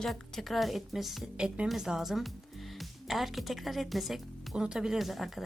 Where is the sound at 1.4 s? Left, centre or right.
Centre.